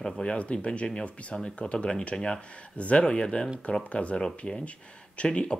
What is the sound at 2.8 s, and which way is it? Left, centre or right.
Speech, left.